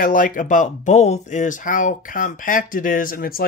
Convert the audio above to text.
I like about both is how compact it is, and it's